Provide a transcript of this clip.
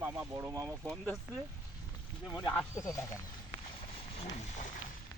মামা, বড় মামা ফোন দিচ্ছে যে মনে আসতেছে না কেন।